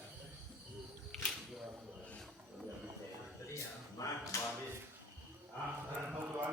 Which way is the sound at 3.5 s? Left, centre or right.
Left.